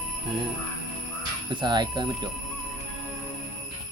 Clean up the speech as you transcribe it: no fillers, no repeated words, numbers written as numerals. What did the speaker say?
അങ്ങനെ ഒന്ന് സഹായിക്കാൻ പറ്റുമോ?